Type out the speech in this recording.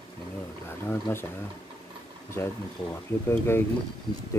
Là nó sẽ phù hợp với cái mức.